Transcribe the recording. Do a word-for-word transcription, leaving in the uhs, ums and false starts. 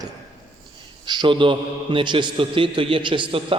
Щодо нечистоти, то є чистота.